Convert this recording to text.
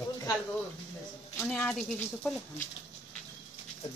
अनि आधी केजी चाहिँ कसले खानु?